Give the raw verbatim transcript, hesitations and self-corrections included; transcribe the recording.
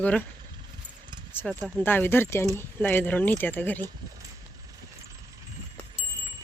बरं, सो आता दावी धरते आणि दावी धरून नेते आता घरी.